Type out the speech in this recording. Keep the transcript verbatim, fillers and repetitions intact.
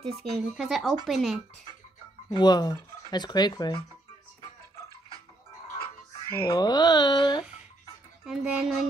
This game because I open it. Whoa, that's cray cray. Whoa. And then when